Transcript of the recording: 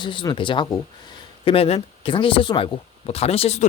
실수는 배제하고, 그러면은 계산기 실수 말고 뭐 다른 실수들.